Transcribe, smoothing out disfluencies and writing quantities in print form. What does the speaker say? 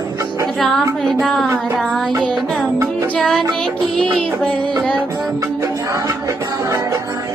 रामनारायणं Janaki वल्लभम्।